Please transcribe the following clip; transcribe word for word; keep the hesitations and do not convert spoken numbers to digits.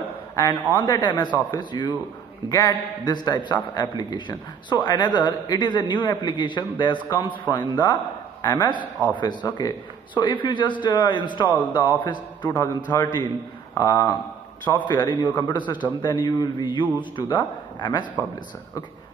And on that M S Office you get this types of application. So another, it is a new application that comes from the M S Office. Okay, so if you just uh, install the Office two thousand thirteen uh, software in your computer system, then you will be used to the M S Publisher. Okay.